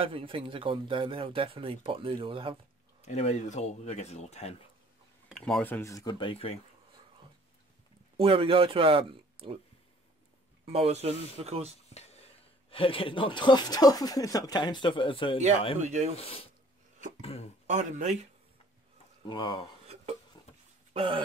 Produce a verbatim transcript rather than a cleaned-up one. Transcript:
I think things have gone downhill. Definitely Pot Noodles have. Anyway, it's all, I guess it's all ten. Morrison's is a good bakery. We haven't go to um, Morrison's because it gets knocked off stuff, knocked down stuff at a certain time. yeah, We do. Pardon me. Oh. Uh.